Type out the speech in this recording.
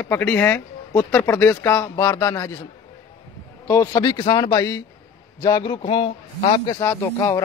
पकड़ी है, उत्तर प्रदेश का बारदाना है जिसमें। तो सभी किसान भाई जागरूक हों, आपके साथ धोखा हो रहा।